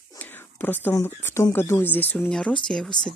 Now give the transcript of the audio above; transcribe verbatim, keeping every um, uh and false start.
Просто он в том году здесь у меня рос, я его садила.